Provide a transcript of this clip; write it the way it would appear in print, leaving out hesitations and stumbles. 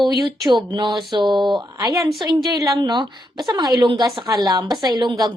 YouTube, no. So, ayan, so enjoy lang, no. Basta mga Ilongga sa kalam, basta Ilongga.